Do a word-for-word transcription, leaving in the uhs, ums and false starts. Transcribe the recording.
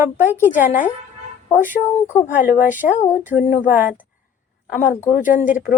সবাইকে জানাই অসংখ্য ভালোবাসা ও ধন্যবাদ। আমার গুরুজনদের।